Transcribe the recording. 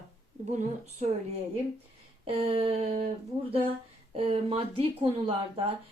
Bunu söyleyeyim. Burada maddi konularda.